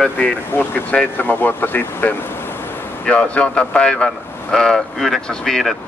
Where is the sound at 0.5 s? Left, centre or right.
Left.